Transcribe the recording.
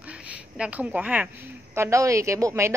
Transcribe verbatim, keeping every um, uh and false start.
Đang không có hàng. Còn đâu thì cái bộ máy.